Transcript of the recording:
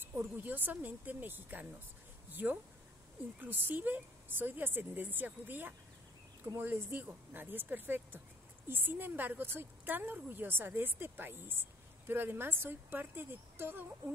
Orgullosamente mexicanos. Yo, inclusive, soy de ascendencia judía. Como les digo, nadie es perfecto. Y sin embargo, soy tan orgullosa de este país, pero además soy parte de todo un